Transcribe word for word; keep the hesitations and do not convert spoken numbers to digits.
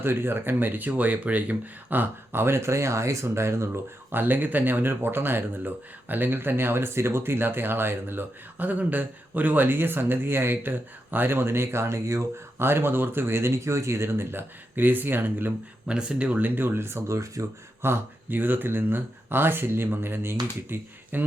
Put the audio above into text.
ഒരു ചെറുക്കൻ മരിച്ചു പോയപ്പോഴേക്കും ആ അവൻ എത്രയേ ആയുസ്സുണ്ടായിരുന്നുള്ളൂ, അല്ലെങ്കിൽ തന്നെ അവനൊരു പൊട്ടനായിരുന്നല്ലോ, അല്ലെങ്കിൽ തന്നെ അവന് സ്ഥിരബുദ്ധി ഇല്ലാത്ത ആളായിരുന്നല്ലോ. അതുകൊണ്ട് ഒരു വലിയ സംഗതിയായിട്ട് ആരും അതിനെ കാണുകയോ ആരും അതോർത്ത് വേദനിക്കുകയോ ചെയ്തിരുന്നില്ല. ഗ്രേസിയാണെങ്കിലും മനസ്സിന്റെ ഉള്ളിന്റെ ഉള്ളിൽ സന്തോഷിച്ചു, ആ ജീവിതത്തിൽ നിന്ന് ആ ശല്യം അങ്ങനെ നീങ്ങിക്കിട്ടി.